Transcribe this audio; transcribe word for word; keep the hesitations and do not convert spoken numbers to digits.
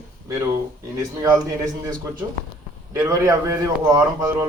మీరు ఈనేసిన కావాలంటే ఈనేసిన తీసుకోవచ్చు. డెలివరీ అవ్వేది ఒక వారం పది రోజులు.